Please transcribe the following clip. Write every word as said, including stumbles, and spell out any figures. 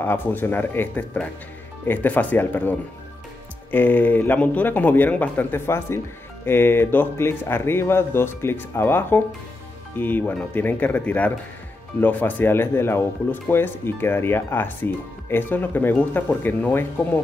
A funcionar este track, este facial, perdón. Eh, la montura, como vieron, bastante fácil. Eh, dos clics arriba, dos clics abajo. Y bueno, tienen que retirar los faciales de la Oculus Quest y quedaría así. Esto es lo que me gusta porque no es como